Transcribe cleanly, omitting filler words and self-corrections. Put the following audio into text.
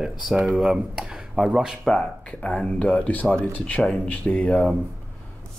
So I rushed back and decided to change the